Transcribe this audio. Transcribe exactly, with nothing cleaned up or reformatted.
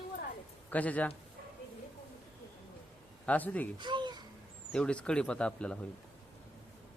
कशाच्या? असू दे की, तेवढीच कढीपत्ता आपल्याला होईल.